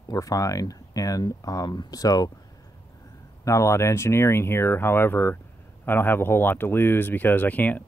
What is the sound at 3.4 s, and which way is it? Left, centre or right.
Speech, left.